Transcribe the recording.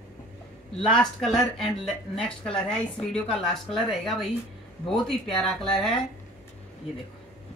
Last colour and next colour है, इस video का लास्ट कलर रहेगा भाई, बहुत ही प्यारा कलर है। ये देखो।